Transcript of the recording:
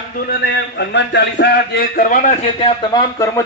રામધૂન અને હનુમાન ચાલીસા જે કરવાના છે ત્યાં તમામ કર્મ.